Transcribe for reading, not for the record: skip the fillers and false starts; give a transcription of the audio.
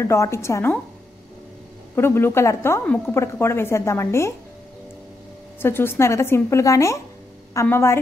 Dot ఇచ్చాను. ఇప్పుడు blue కలర్తో ముక్కు పుడక కూడా వేసేద్దామండి. సో చూస్తున్నారు కదా, సింపుల్గానే అమ్మవారి.